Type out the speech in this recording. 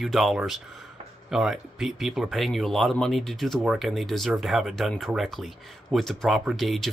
You dollars. All right, people are paying you a lot of money to do the work, and they deserve to have it done correctly with the proper gauge of